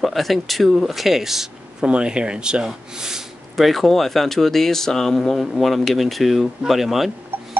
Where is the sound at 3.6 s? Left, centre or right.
Centre.